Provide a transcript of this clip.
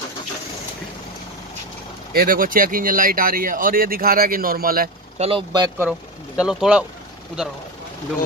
ये देखो check engine light आ रही है और ये दिखा रहा है कि नॉर्मल है। चलो बैक करो, चलो थोड़ा उधर आओ।